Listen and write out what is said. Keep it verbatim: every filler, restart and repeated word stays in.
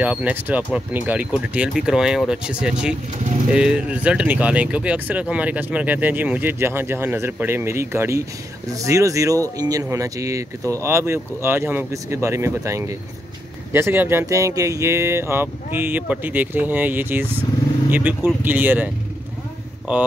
आप नेक्स्ट आप अपनी गाड़ी को डिटेल भी करवाएं और अच्छे से अच्छी रिज़ल्ट निकालें, क्योंकि अक्सर हमारे कस्टमर कहते हैं जी मुझे जहाँ जहाँ नज़र पड़े मेरी गाड़ी zero zero engine होना चाहिए। तो आप आज हम आपको इसके बारे में बताएंगे। जैसे कि आप जानते हैं कि ये आपकी ये पट्टी देख रहे हैं, ये चीज़ ये बिल्कुल क्लियर है। और।